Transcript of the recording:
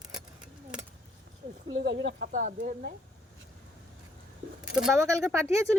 স্কুলে যাবি না, খাতা দে নাই। তোর বাবা কালকে পাঠিয়েছিল।